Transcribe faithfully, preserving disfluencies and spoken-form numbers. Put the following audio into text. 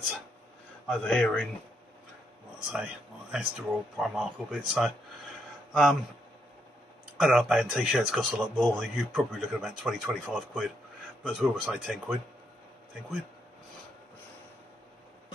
Over here in, what I say, Asda or Primark or bit. So, um, I don't know, band t-shirts cost a lot more. You're probably looking at about twenty, twenty-five quid. But as we always say, ten quid. ten quid.